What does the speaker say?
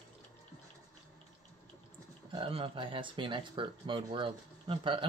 I don't know if I has to be an expert mode world. I